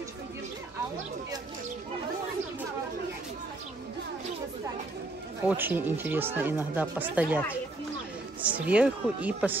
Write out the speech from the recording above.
Очень интересно иногда постоять сверху и посмотреть.